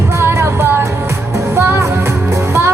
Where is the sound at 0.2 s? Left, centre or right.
Right.